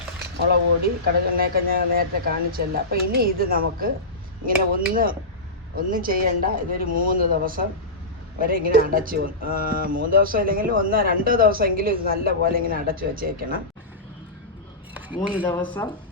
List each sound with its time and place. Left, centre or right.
1.0 s speech: right
15.4 s speech: centre